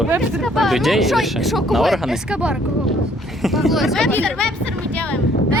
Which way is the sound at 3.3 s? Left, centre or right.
Centre.